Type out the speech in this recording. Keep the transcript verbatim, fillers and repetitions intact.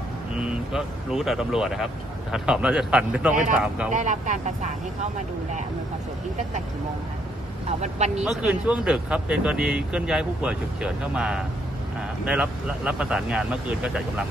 อืมก็รู้แต่ตำรวจนะครับถ้าถามราชทัณฑ์ต้องไปถามเขา ได้รับการประสานให้เข้ามาดูแลอำนวยความสะดวกที่ตั้งแต่กี่โมงคะ วันวันนี้ เมื่อคืนช่วงดึกครับเป็นกรณีเคลื่อนย้ายผู้ป่วยฉุกเฉินเข้ามา ได้รับรับประสานงานเมื่อคืนก็จัดกำลัง